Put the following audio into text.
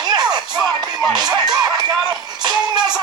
Neck. Slide me my tech. I got him soon as I.